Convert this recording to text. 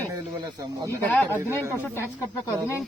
ಈಗ 18 ವರ್ಷ ಟ್ಯಾಕ್ಸ್ ಕಟ್ಬೇಕು, 18.